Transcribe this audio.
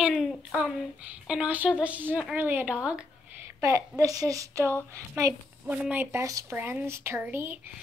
And also this isn't really a dog, but this is still one of my best friends, Turdy.